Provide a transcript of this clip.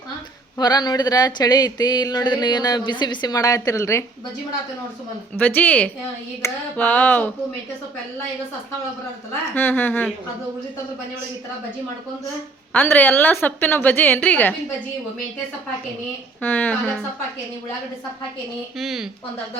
ಹೊರ ನೋಡಿದ್ರ ಚಳಿ ಐತಿ, ಇಲ್ಲಿ ನೋಡಿದ್ರ ನೀವೇನ ಬಿಸಿ ಬಿಸಿ ಮಾಡಾಕತ್ತಿರಲ್ರಿ. ಬಜ್ಜಿ ಮಾಡಾತೇವ್ ನೋಡ್ ಸುಮನ್. ಬಜ್ಜಿ. ಈಗ ಪಾಲಕ್ ಸೊಪ್ಪು, ಮೆಂತ್ಯ ಸೊಪ್ಪು ಎಲ್ಲ ಈಗ ಸಸ್ತಾ ಒಳಗ್ ಬರತ್ತಲ್ಲ. ಹಾ ಹಾ ಹಾ ಅದು ಉಳಿತಂದ್ರ ಮನೆ ಒಳಗೆ ಈ ತರ ಬಜ್ಜಿ ಮಾಡ್ಕೊಂಡು. ಅಂದ್ರೆ ಎಲ್ಲಾ ಸೊಪ್ಪಿನ ಬಜ್ಜಿ ಏನ್ರಿ ಈಗ? ಸೊಪ್ಪಿನ ಬಜ್ಜಿ, ಮೆಂತ್ಯ ಸೊಪ್ಪು ಹಾಕೇನಿ, ಪಾಲಕ್ ಸೊಪ್ಪು ಹಾಕೇನಿ, ಉಳ್ಳಾಗಡ್ಡಿ ಸೊಪ್ಪು ಹಾಕೇನಿ. ಒಂದ್ ಅರ್ಧ.